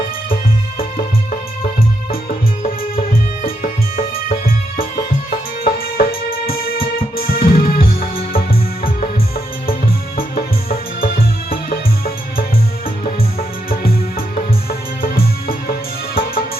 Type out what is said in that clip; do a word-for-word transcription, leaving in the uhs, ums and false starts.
(no speech)